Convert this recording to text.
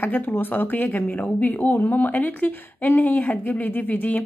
الحاجات الوثائقية جميلة. وبيقول ماما قالت لي ان هي هتجيب لي DVD.